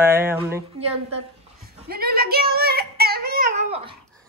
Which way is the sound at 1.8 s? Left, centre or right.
Right.